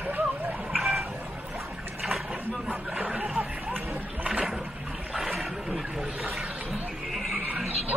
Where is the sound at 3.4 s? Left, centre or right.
Right.